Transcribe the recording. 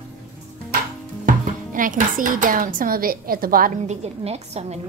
And I can see down some of it at the bottom to get mixed, so I'm going to